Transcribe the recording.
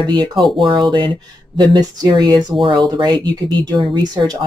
The occult world and the mysterious world, right? You could be doing research on